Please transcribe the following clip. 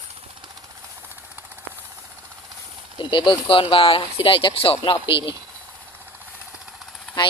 ขึ้นไปเบิ่งก่อนว่าสิได้จักสอบเนาะปีนี้ ไฮ่